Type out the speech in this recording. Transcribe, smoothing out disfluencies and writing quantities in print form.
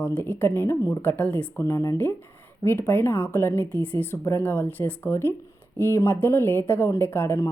ఉంది. ఇక్కడ నేను 3 కట్టలు తీసుకున్నానండి. వీటిపైన ఆకులన్నీ తీసి శుభ్రంగా వలిచేసుకొని ఈ మధ్యలో లేతగా ఉండే కాడను.